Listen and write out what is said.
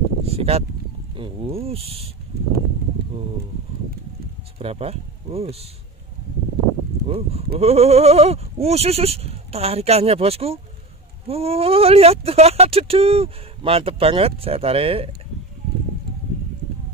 Sikat. Wus. Seberapa? Wus. Wus, wus, wus. Tarikannya bosku. Lihat, aduh, mantep banget. Saya tarik.